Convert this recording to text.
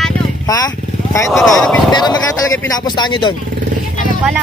Ha? Kahit magkano, pero magkano talaga pinapustahan nyo doon? Ano pala?